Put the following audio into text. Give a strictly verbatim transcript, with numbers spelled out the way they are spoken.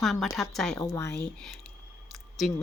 ความประทับใจเอาไว้ จึง